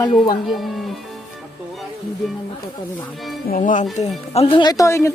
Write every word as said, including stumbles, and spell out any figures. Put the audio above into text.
Maluwang yung hindi na natataniman. Oo nga, ante. Hanggang ito, inyo.